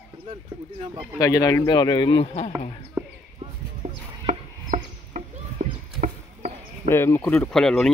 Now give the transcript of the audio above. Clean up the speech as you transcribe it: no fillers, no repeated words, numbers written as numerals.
တၢ်ယဲဒၣ်ဘျဲလီၤဒီးမုၢ်ဟါ လၢမူခိၣ်ဒူတခွဲးလဲၣ်လီၤလၢည